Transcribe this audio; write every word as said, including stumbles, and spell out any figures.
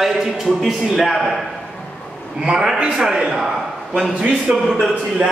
शाळेची छोटीशी लॅब आहे. मराठी शाळेला पंचवीस कम्प्युटरची लॅब.